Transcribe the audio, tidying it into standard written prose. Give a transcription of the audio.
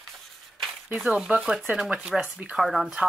These little booklets in them with the recipe card on top.